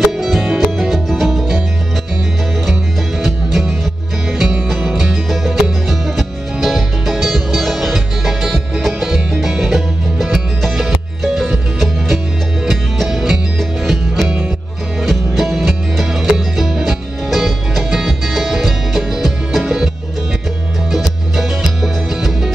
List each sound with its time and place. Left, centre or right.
0.0 s music: centre
3.2 s music: centre
4.6 s music: centre
14.2 s music: right
15.0 s music: centre
20.9 s music: centre